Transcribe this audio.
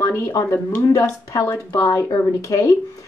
Money on the Moondust palette by Urban Decay.